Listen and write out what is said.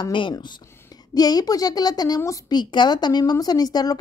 Menos. De ahí, pues ya que la tenemos picada, también vamos a necesitar lo